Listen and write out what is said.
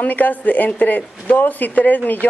De entre 2 y 3 millones.